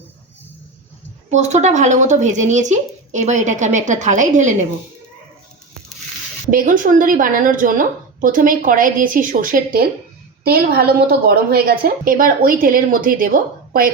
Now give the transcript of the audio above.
পোস্তটা ভালো মতো ভেজে নিয়েছি। এবার এটাকে আমি একটা থালায় ঢেলে নেব। বেগুন সুন্দরী বানানোর জন্য প্রথমেই কড়াই দিয়েছি সর্ষের তেল। তেল ভালো মতো গরম হয়ে গেছে। এবার ওই তেলের মধ্যেই দেব কয়েক